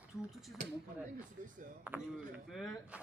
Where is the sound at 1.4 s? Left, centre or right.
Right.